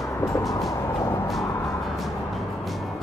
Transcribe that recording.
(no speech)